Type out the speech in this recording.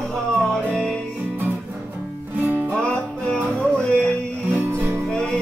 Heartache, I found a way to make.